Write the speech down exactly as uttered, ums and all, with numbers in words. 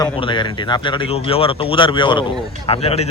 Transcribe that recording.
संपूर्ण गॅरंटी. आपल्याकडे जो व्यवहार होतो, उदार व्यवहार होतो. हो, हो. आपल्याकडे.